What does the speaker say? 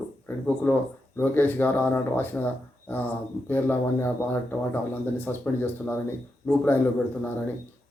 Red బుక్లో లోకేష్ గారు ఆనాడు రాసిన పేర్లు అవన్నీ వాటి వాళ్ళందరినీ సస్పెండ్ చేస్తున్నారని, లూప్ లైన్లో పెడుతున్నారని.